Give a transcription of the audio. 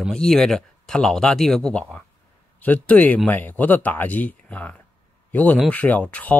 么？意味着他老大地位不保啊，所以对美国的打击啊，有可能是要超。